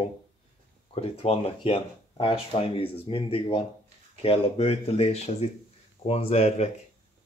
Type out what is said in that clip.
Akkor itt vannak ilyen ásványvíz, ez mindig van, kell a böjtöléshez itt konzervek.